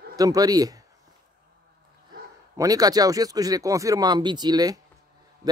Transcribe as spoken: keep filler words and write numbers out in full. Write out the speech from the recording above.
Tâmplărie. Monica Ceaușescu își reconfirmă ambițiile.